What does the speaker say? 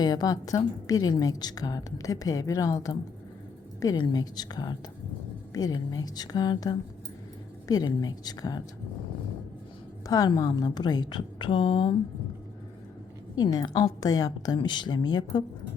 Buraya battım, bir ilmek çıkardım. Tepeye bir aldım. Bir ilmek çıkardım. Bir ilmek çıkardım. Bir ilmek çıkardım. Parmağımla burayı tuttum. Yine altta yaptığım işlemi yapıp.